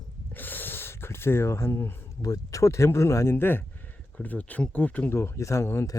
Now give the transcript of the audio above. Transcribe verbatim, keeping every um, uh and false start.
글쎄요, 한 뭐 초대물은 아닌데 그래도 중급 정도 이상은.